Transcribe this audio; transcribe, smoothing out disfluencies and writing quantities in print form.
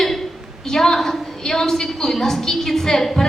Я вам свідкую, наскільки це.